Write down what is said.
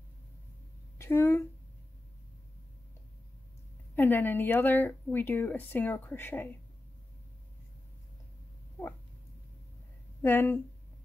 2, and then in the other we do a single crochet. 1. Then